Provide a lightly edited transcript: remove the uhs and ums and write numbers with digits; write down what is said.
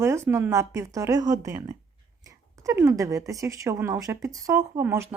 Приблизно на 1,5 години. Потрібно дивитися, якщо воно вже підсохло, можна.